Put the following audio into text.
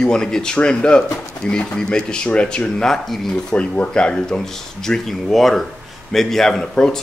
You want to get trimmed up, you need to be making sure that you're not eating before you work out. You're just drinking water, maybe having a protein.